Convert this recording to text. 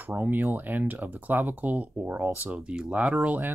Acromial end of the clavicle, or also the lateral end.